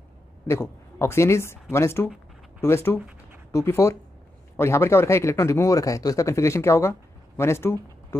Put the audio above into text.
देखो oxygen is 1s2 2s2 2p4, और यहाँ पर क्या हो रखा है, एक इलेक्ट्रॉन रिमूव हो रखा है, तो इसका कॉन्फ़िगरेशन क्या होगा, 1s2 2s।